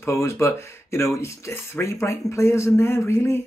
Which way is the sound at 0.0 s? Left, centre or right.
Left.